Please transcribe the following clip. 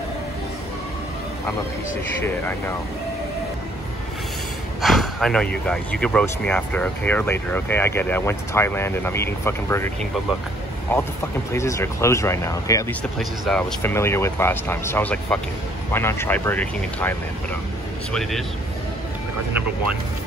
I'm a piece of shit, I know. I know you guys, you could roast me after, okay, or later, okay? I get it. I went to Thailand and I'm eating fucking Burger King, but look, all the fucking places are closed right now, okay? At least the places that I was familiar with last time. So I was like, fuck it, why not try Burger King in Thailand? But this is what it is. I got the number 1.